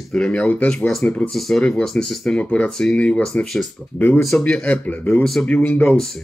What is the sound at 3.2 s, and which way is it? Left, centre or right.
Speech, centre.